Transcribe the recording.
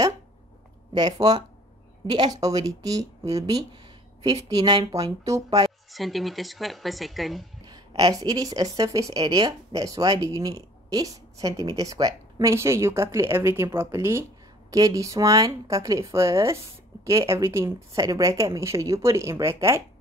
Therefore, ds over dt will be 59.2 pi centimeter squared per second. As it is a surface area, that's why the unit is centimeter squared. Make sure you calculate everything properly. Okay, this one, calculate first. Okay, everything inside the bracket, make sure you put it in bracket.